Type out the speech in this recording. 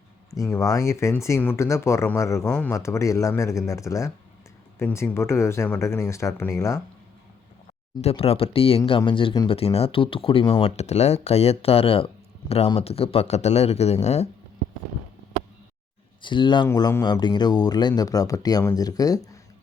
நீங்கள் வாங்கி ஃபென்சிங் மட்டும்தான் போடுற மாதிரி இருக்கும். மற்றபடி எல்லாமே இருக்குது இந்த இடத்துல. ஃபென்சிங் போட்டு விவசாயம் பண்ணுறதுக்கு நீங்கள் ஸ்டார்ட் பண்ணிக்கலாம். இந்த ப்ராப்பர்ட்டி எங்கே அமைஞ்சிருக்குன்னு பார்த்தீங்கன்னா, தூத்துக்குடி மாவட்டத்தில் கயத்தாறு கிராமத்துக்கு பக்கத்தில் இருக்குதுங்க. சில்லாங்குளம் அப்படிங்கிற ஊரில் இந்த ப்ராப்பர்ட்டி அமைஞ்சிருக்கு.